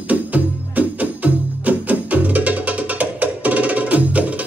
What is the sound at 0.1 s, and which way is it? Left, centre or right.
Music, right.